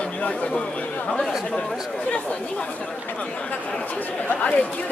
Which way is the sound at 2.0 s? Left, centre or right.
Left.